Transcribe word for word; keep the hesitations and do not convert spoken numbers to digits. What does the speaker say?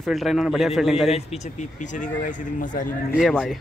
Fielder इन्होंने बढ़िया fielding करी। पीछे पीछे देखो गाइस, इतनी मस्त आ रही है। ये भाई।